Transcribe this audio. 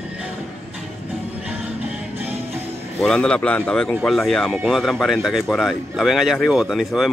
Volando la planta, a ver con cuál la guiamos, con una transparente que hay por ahí. La ven allá arribota, ni se ve.